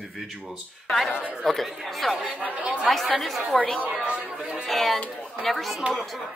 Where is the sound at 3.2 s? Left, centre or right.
Centre.